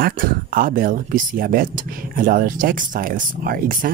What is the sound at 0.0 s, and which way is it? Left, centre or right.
Speech, right.